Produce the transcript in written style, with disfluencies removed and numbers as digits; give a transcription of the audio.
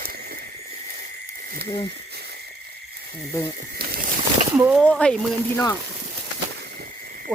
เบิ่ง เบิ่ง โอ้ย มื่นพี่น้อง